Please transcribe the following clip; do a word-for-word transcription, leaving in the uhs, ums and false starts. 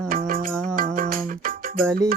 బలి.